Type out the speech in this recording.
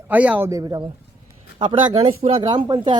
અહીં આવો 2 મિનિટ. આપણા ગણેશપુરા ગ્રામ પંચાયત.